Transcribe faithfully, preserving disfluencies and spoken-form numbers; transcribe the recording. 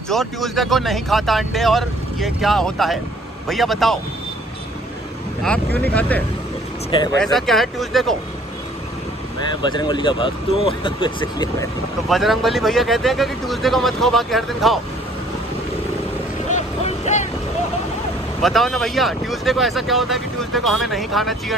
जो ट्यूसडे को नहीं खाता अंडे, और ये क्या होता है भैया बताओ, आप क्यों नहीं खाते? ऐसा क्या है ट्यूसडे को? मैं बजरंगबली का भक्त हूँ, इसलिए। तो बजरंगबली भैया कहते हैं कि ट्यूसडे को मत खाओ, बाकी हर दिन खाओ। बताओ ना भैया, ट्यूसडे को ऐसा क्या होता है कि ट्यूसडे को हमें नहीं खाना चाहिए?